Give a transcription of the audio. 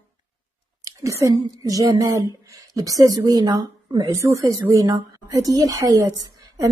الفن، الجمال، لبسه زوينة، معزوفه زوينة، هذه هي الحياة.